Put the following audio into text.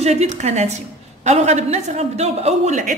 جديد قناتي. Alors البنات غنبداو بأول.